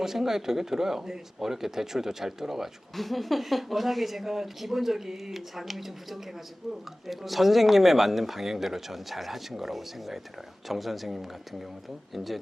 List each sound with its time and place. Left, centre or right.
0.0 s speech: centre
2.9 s speech: centre